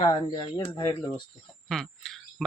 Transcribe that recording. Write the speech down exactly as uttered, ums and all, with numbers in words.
आणल्या, हेच बाहेरलं वस्तू. हं.